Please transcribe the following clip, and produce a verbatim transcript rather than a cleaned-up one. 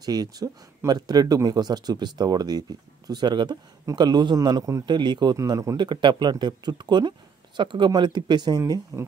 చేయొచ్చు. మరి థ్రెడ్ మీకు ఒకసారి చూపిస్తా వడదీపి చూసారు కదా, ఇంకా లూజ్ ఉందనుకుంటే, లీక్ అవుతుంది అనుకుంటే ఇక్కడ టెఫ్లాన్ టేప్ చుట్టుకొని చక్కగా మళ్ళీ తిప్పేసేయండి.